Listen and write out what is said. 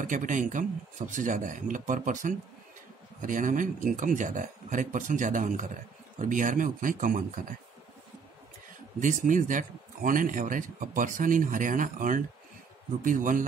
Per capita income सबसे ज़्यादा है, मतलब पर पर्सन हरियाणा में इनकम ज़्यादा है, हर एक पर्सन ज़्यादा अर्न कर रहा है और बिहार में उतना ही कम अर्न कर रहा है। This means that on an average a person in Haryana earned rupees 1.